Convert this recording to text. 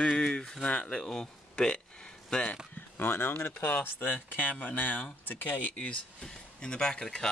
Move that little bit there. Right, now I'm going to pass the camera now to Kate, who's in the back of the car.